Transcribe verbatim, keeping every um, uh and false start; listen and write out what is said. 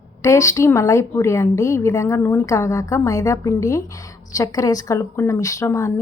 Tasty malai puri అండి. ఈ విధంగా నూనె కాగాక మైదా పిండి, చక్కెర వేసి కలుపుకున్న మిశ్రమాన్ని.